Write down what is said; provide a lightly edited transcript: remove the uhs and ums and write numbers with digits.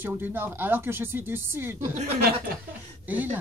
Du Nord, alors que je suis du Sud. Et